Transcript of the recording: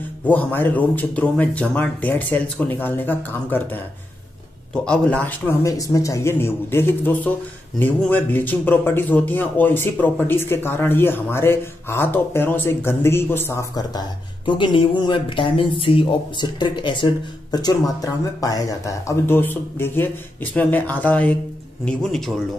वो हमारे रोम छिद्रों में जमा डेड सेल्स को निकालने का काम करते हैं। तो अब लास्ट में हमें इसमें चाहिए नींबू। देखिए दोस्तों, नींबू में ब्लीचिंग प्रॉपर्टीज होती हैं और इसी प्रॉपर्टीज के कारण ये हमारे हाथ और पैरों से गंदगी को साफ करता है, क्योंकि नींबू में विटामिन सी और सिट्रिक एसिड प्रचुर मात्रा में पाया जाता है। अब दोस्तों देखिए, इसमें मैं आधा एक नींबू निचोड़ लूँ।